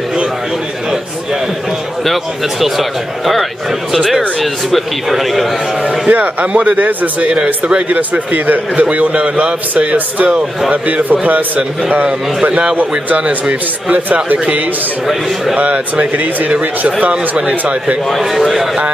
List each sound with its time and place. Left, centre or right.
2.6 s a man's voice: centre
5.9 s speech: right
15.5 s speech: right
18.1 s a man's voice: centre